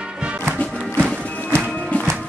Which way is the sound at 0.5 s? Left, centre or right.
Left.